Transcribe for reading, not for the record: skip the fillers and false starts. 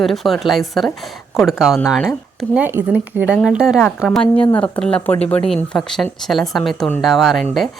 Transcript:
ഒരു ഫെർട്ടിലൈസർ കൊടുക്കാവുന്നതാണ്. പിന്നെ ഇതിന് കീടങ്ങളുടെ ഒരു ആക്രമണം, മഞ്ഞ നിറത്തിലുള്ള പൊടി പൊടി ഇൻഫെക്ഷൻ ചില സമയത്ത് ഉണ്ടാവാറുണ്ട്.